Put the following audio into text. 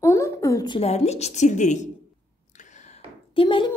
Onun ölçülərini kiçildirik. Deməli,